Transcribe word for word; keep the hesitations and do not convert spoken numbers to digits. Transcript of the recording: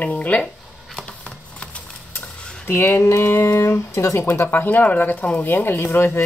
En inglés. Tiene ciento cincuenta páginas, la verdad que está muy bien. El libro es de